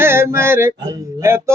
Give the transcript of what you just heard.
মেরে এত।